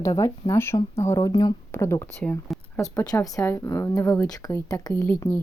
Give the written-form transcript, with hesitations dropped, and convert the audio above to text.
Продавати нашу городню продукцію. Розпочався невеличкий такий літній.